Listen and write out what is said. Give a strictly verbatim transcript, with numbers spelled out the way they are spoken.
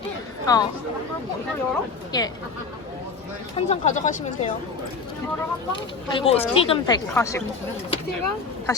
어. 이걸 열어? 예. 한 장 가져가시면 돼요. 이거를 한 장? 그리고 스틱은 백 하시고. 스틱은? 다시.